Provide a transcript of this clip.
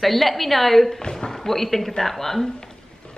So let me know what you think of that one.